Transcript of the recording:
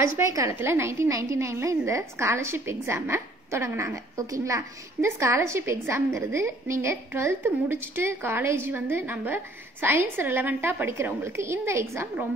வாஜ்பாய் காலத்தில் 1999 இந்த ஸ்காலர்ஷிப் எக்ஸாமை தொடங்கினாங்க. ஓகேங்களா? இந்த ஸ்காலர்ஷிப் எக்ஸாம்ங்கிறது நீங்கள் 12th முடிச்சுட்டு காலேஜ் வந்து நம்ம சயின்ஸ் ரெலவெண்ட்டாக படிக்கிறவங்களுக்கு இந்த எக்ஸாம் ரொம்ப